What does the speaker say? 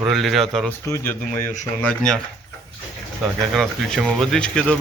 Бройлерята ростуть, я думаю, що на днях. Так, якраз включимо водички.